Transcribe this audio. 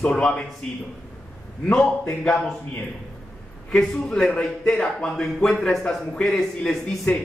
Lo ha vencido. No tengamos miedo. Jesús le reitera cuando encuentra a estas mujeres y les dice: